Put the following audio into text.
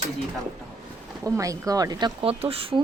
এই যে কালারটা হবে। ও মাই গড, এটা কত সুন্দর।